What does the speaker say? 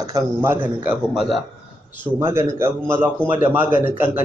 Akan maganin ƙarfin maza. So maganin ƙarfin maza kuma da maganin ƙanƙan.